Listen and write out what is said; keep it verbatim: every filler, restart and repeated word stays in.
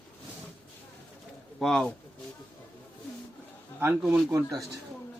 Wow, uncommon contrast.